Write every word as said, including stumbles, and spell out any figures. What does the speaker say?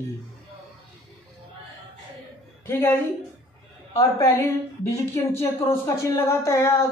ठीक है जी। और पहली डिजिट के नीचे क्रॉस का चिन्ह लगाते हैं।